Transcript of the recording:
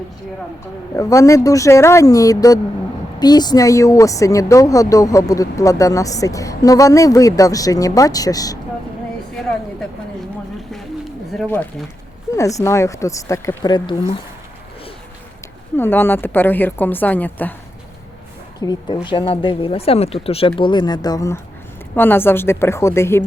Чи рано, коли вони Вони дуже ранні і до пізньої осені довго-довго будуть плодоносити. Ну вони видовжені, бачиш? Та от вони якщо ранні, так вони ж можуть зривати. Не знаю, хто це таке придумав. Ну, вона тепер огірком зайнята. Квіти вже надивилася. Ми тут уже були недавно. Вона завжди приходить.